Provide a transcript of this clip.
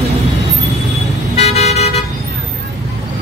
(no speech)